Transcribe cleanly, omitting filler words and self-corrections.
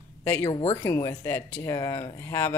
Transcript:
That you're working with that have